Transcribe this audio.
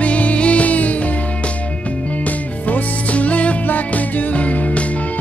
Be forced to live like we do.